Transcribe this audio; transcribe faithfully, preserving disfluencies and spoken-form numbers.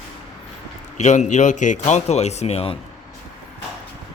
이런 이렇게 카운터가 있으면.